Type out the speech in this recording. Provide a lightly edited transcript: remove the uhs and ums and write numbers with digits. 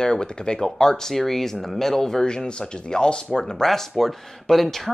With the Kaweco Art Series and the metal versions such as the All Sport and the Brass Sport, but in